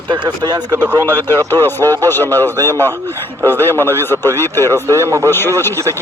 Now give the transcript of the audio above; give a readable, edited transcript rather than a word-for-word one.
Християнська духовна література, Слово Боже, ми роздаємо нові заповіти, роздаємо брошурочки такі.